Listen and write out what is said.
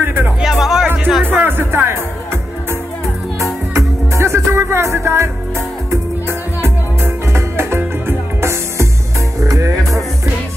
You have an original. Too versatile. Yes, it's too versatile. Ever since.